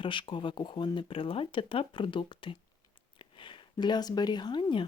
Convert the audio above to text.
Іграшкове кухонне приладдя та продукти. Для зберігання.